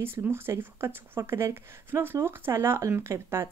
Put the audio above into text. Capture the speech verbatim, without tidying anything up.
المختلف، وكتوفر كذلك في نفس الوقت على المقبطات.